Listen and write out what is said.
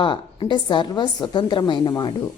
అంటే సర్వ స్వతంత్రమైన వాడు.